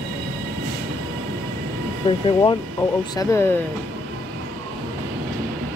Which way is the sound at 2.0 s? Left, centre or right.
Centre.